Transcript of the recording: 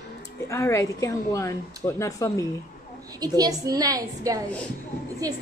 Alright, it can go on, but not for me. It tastes nice, guys. It tastes